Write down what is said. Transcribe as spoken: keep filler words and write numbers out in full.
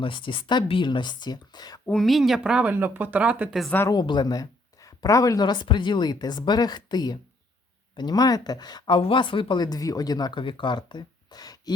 Стабільності, уміння правильно потратити зароблене, правильно розподілити, зберегти. Понімаєте? А у вас випали дві однакові карти.